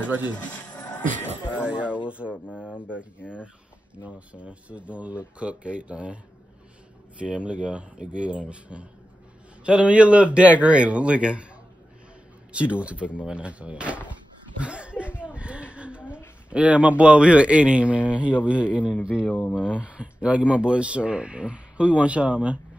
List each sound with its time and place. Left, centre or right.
0.4 s music: left
1.6 s speech: centre
3.9 s speech: right
7.2 s speech: centre
12.5 s speech: right
14.6 s a sound: centre
16.4 s speech: right
19.2 s speech: left
19.5 s speech: centre